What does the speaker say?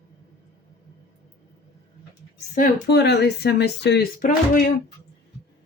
Все, впоралися ми з цією справою.